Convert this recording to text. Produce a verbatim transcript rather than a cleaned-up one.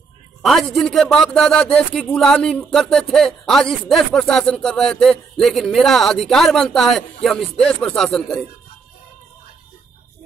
आज जिनके बाप दादा देश की गुलामी करते थे, आज इस देश पर शासन कर रहे थे, लेकिन मेरा अधिकार बनता है कि हम इस देश पर शासन करें।